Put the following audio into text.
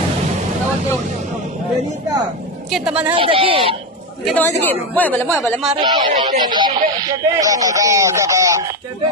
¿Quién te maneja de aquí? ¿Quién te maneja de aquí? Muévele, muévele más rico.